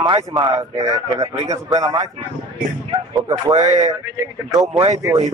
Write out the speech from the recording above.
Máxima, que le apliquen su pena máxima, porque fue dos muertos y